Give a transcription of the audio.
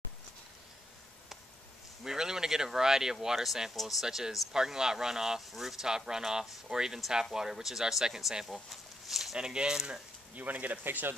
We really want to get a variety of water samples, such as parking lot runoff, rooftop runoff, or even tap water, which is our second sample. And again, you want to get a picture of